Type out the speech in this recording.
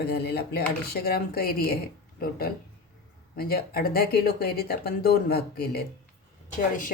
घालेल. आपले 250 ग्राम कैरी आहे टोटल, म्हणजे अर्धा किलो कैरीत आपण दोन भाग केलेत. 250.